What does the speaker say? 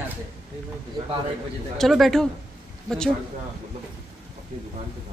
12-1 बजे तक। चलो बैठो बच्चों।